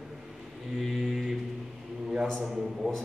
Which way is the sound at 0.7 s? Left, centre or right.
Centre.